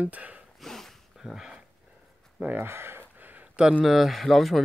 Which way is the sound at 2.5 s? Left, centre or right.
Right.